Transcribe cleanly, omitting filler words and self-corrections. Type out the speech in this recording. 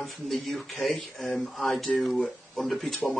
I'm from the UK. I do under Peter 1.